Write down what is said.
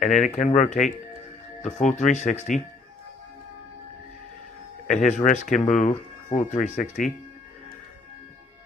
And then it can rotate the full 360. And his wrist can move full 360.